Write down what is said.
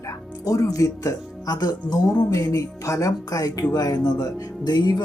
ഒരു വിത്ത് അത് നൂറുമേനി ഫലം കായ്ക്കുക എന്നത് ദൈവ.